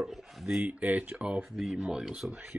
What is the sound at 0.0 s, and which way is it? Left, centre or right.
Speech, centre.